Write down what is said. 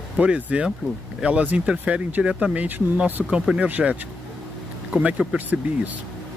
Por exemplo, elas interferem diretamente no nosso campo energético. Como é que eu percebi isso?